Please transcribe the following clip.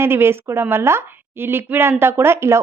అనేది వేసుకోవడం వల్ల ఈ లిక్విడ్ అంతా కూడా ఇలా